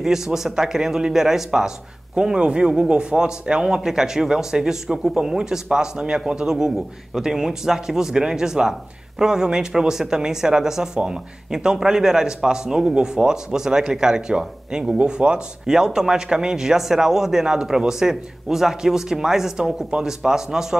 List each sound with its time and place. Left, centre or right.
0.0 s speech: centre